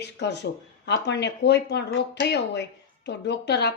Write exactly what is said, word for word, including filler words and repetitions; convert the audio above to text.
કરશું. આપણને કોઈ પણ રોગ થયો હોય તો ડૉક્ટર.